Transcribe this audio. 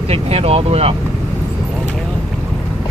Take the handle all the way off. All the way off.